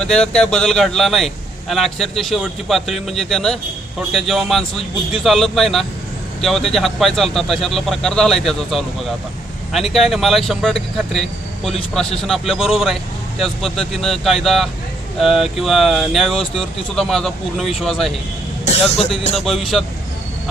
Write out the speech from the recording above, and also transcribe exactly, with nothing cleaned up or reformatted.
पण त्याच्यात काय बदल घडला नाही. आणि अक्षरच्या शेवटची पातळी म्हणजे त्यानं थोडक्यात जेव्हा माणसाची बुद्धी चालत नाही ना, तेव्हा त्याचे हातपाय चालतात, तशातला प्रकार झाला आहे त्याचा चालू बघा आता. आणि काय नाही, मला शंभर टक्के खात्री आहे, पोलीस प्रशासन आपल्याबरोबर आहे. त्याच पद्धतीनं कायदा अ, किंवा न्यायव्यवस्थेवरती सुद्धा माझा पूर्ण विश्वास आहे. त्याच पद्धतीनं भविष्यात.